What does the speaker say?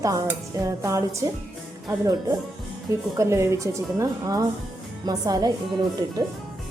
താളിച്ച് അതിലോട്ട് ഈ കുക്കറിൽ വേവിച്ച് വെച്ചിരിക്കുന്ന ആ മസാല ഇതിലോട്ടിട്ട്.